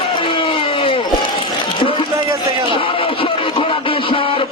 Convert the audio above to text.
সরাসরি ঘোড়াকে।